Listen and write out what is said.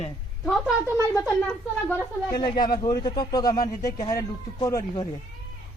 থ থ, তোমার মতন না, চলা ঘরে চলা। কেলে আমার হরি তো টকটকা মানুষ দেখে হারে লুক টুক করবারই করে।